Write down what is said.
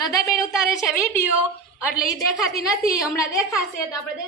શ્રદ્ધાબેન ઉતારે છે વિડીયો, એટલે એ દેખાતી નથી. હમણાં દેખાશે તો આપણે.